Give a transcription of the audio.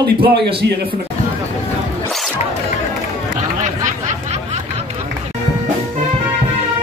Die braaiers hier even.